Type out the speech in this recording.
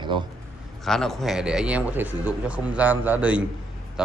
Rồi, khá là khỏe để anh em có thể sử dụng cho không gian gia đình.